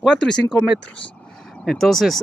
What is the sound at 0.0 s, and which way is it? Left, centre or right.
Speech, centre.